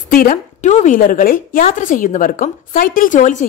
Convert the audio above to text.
സ്ഥിരം ടൂ വീലറുകളിൽ യാത്ര ചെയ്യുന്നവർക്കും സൈറ്റിൽ ജോലി.